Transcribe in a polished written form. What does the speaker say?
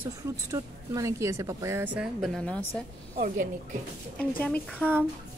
চ' ফ্ৰুটছটোত মানে কি আছে? পাপায়া আছে, বানানা আছে, অৰ্গেনিক। এতিয়া আমি খাম।